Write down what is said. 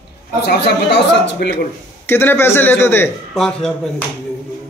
साफ साफ बताओ सच बिल्कुल। कितने पैसे लेते थे? 5,000 रुपये इनको दिए।